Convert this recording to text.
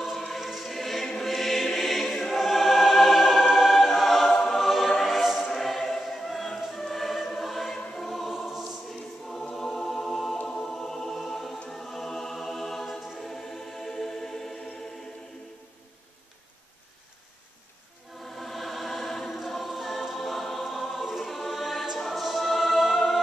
Came gleaming through the forest gray and fled like ghosts before the day. And of that one he touched the